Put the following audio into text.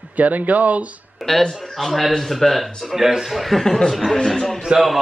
Getting goals. Ed, I'm heading to bed. Yes. So am